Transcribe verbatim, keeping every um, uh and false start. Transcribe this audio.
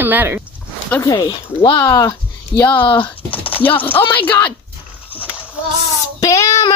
Matter. Okay. Wow. Yeah. Yeah. Oh my god! Spam.